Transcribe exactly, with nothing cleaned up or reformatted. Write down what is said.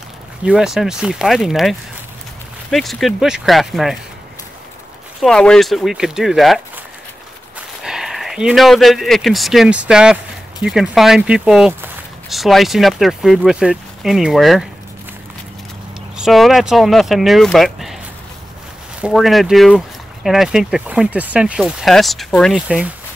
U S M C fighting knife makes a good bushcraft knife. There's a lot of ways that we could do that. You know that it can skin stuff. You can find people slicing up their food with it anywhere. So that's all nothing new, but what we're gonna do, and I think the quintessential test for anything,